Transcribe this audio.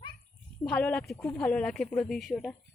ভালো লাগছে, খুব ভালো লাগছে পুরো দৃশ্যটা।